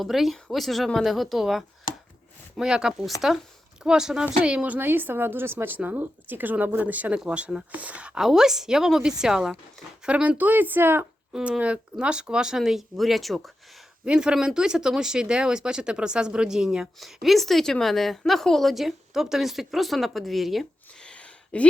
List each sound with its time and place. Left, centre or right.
0.0 s a woman's voice: centre; by 4.8 s right
4.8 s speech: right
8.2 s speech: centre; by 11.0 s right
11.3 s speech: centre
14.0 s a woman's voice: centre
21.0 s a sound: centre